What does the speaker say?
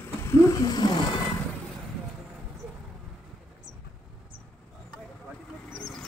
Bluetooth mode.